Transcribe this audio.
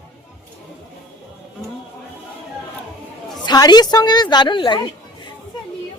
শাড়ির সঙ্গে বেশ দারুণ লাগে।